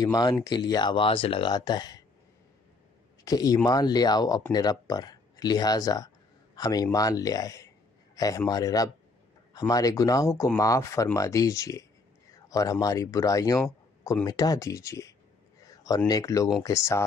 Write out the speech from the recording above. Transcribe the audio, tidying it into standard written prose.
ईमान के लिए आवाज़ लगाता है कि ईमान ले आओ अपने रब पर, लिहाजा हम ईमान ले आए। ऐ हमारे रब, हमारे गुनाहों को माफ़ फरमा दीजिए और हमारी बुराइयों को मिटा दीजिए और नेक लोगों के साथ।